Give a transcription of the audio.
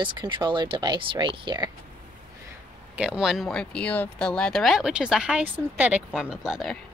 This controller device right here. Get one more view of the leatherette, which is a high synthetic form of leather.